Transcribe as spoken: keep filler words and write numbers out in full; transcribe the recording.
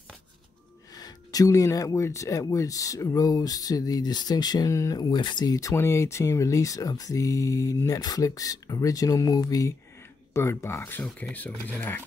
Julian Edwards. Edwards rose to the distinction with the twenty eighteen release of the Netflix original movie Bird Box. Okay, so he's an actor.